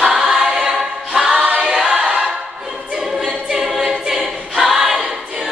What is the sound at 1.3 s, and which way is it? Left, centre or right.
Choir, right.